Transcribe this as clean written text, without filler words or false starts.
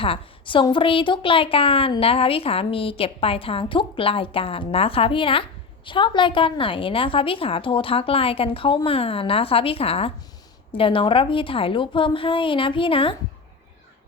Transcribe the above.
ค่ะ ส่งฟรีทุกรายการนะคะพี่ขามีเก็บปลายทางทุกรายการนะคะพี่นะ ชอบรายการไหนนะคะ พี่ขาโทรทักไลน์กันเข้ามานะคะ พี่ขา เดี๋ยวน้องระพีถ่ายรูปเพิ่มให้นะพี่นะ